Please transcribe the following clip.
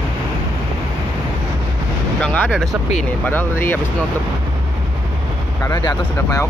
Udah nggak ada, udah sepi nih. Padahal tadi habis nutup. Karena di atas ada flyover.